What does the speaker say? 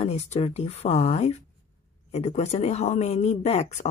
Is 35. And the question is how many bags